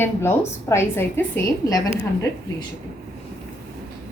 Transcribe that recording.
And blouse. Price అయితే same 1100 free shipping.